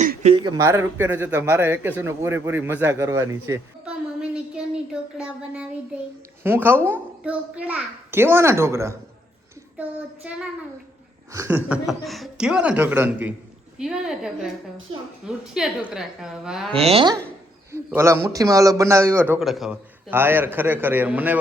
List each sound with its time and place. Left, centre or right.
0.0 s a man's voice: right; by 9.0 s centre
11.3 s speech: centre
15.5 s speech: centre
16.7 s speech: right
17.7 s a man's voice: centre